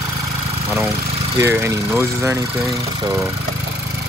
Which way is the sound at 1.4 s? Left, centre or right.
Centre.